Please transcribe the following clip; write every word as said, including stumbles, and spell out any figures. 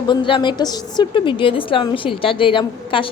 বন্ধুরা, আমি একটা ছোট্ট ভিডিও দিছিলাম, আমি শিলচর যাইরাম। কাশা।